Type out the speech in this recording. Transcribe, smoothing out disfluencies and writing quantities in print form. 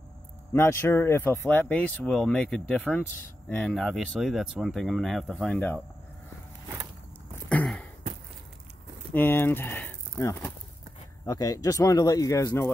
Not sure if a flat base will make a difference, and obviously that's one thing I'm going to have to find out. And, you know, okay, just wanted to let you guys know.